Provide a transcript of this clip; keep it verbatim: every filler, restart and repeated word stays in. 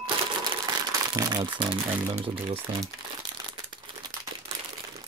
I'm gonna add some M and M's into this thing.